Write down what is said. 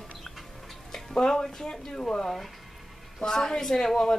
Well, we can't do, for some reason it won't let